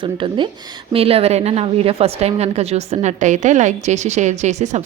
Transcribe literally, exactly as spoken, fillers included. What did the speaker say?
ఉంటుంది. మీలో ఎవరైనా నా video first time కనుక చూస్తున్నట్టయితే లైక్ చేసి, షేర్ చేసి, సబ్స్క్రైబ్.